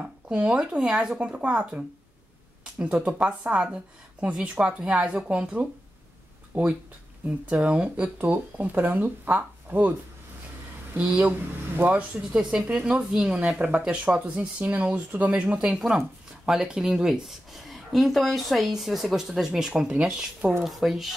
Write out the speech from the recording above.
Com R$ 8 eu compro 4. Então, eu tô passada. Com R$ 24 eu compro 8. Então, eu tô comprando a rodo. E eu gosto de ter sempre novinho, né? Pra bater as fotos em cima, eu não uso tudo ao mesmo tempo, não. Olha que lindo esse. Então, é isso aí. Se você gostou das minhas comprinhas fofas,